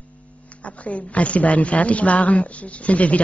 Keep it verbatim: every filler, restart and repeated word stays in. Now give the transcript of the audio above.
Als die beiden fertig waren, sind wir wieder